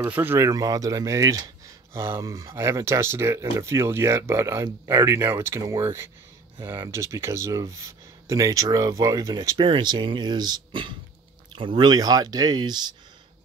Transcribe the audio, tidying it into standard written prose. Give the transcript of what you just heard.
Refrigerator mod that I made. I haven't tested it in the field yet, but I already know it's going to work just because of the nature of what we've been experiencing is on really hot days,